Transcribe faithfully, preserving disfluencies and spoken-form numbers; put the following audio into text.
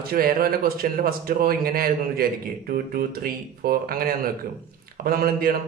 പക്ഷെ വേറെ വല്ല ക്വസ്റ്റ്യനിൽ ഫസ്റ്റ് റോ ഇങ്ങനെയായിരുന്നു എന്ന് വിചാരിക്കുക, to to three four അങ്ങനെയാന്ന് വെക്കും. അപ്പോൾ നമ്മൾ എന്ത് ചെയ്യണം?